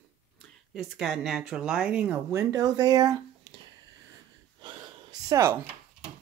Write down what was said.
It's got natural lighting, a window there. So.